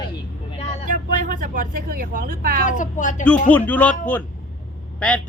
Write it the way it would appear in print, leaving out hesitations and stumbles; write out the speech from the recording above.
เจ้าปล่อยฮอตสปอร์ตใส่เครื่องอย่าของหรือเปล่า สปอร์ต อยู่พุ่นอยู่รถพุ่น8